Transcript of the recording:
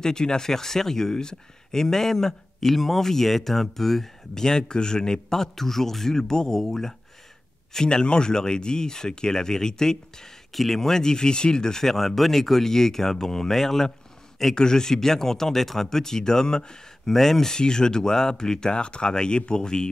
C'était une affaire sérieuse, et même ils m'enviaient un peu, bien que je n'ai pas toujours eu le beau rôle. Finalement, je leur ai dit, ce qui est la vérité, qu'il est moins difficile de faire un bon écolier qu'un bon merle, et que je suis bien content d'être un petit homme, même si je dois plus tard travailler pour vivre.